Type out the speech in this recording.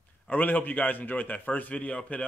I really hope you guys enjoyed that first video I put out.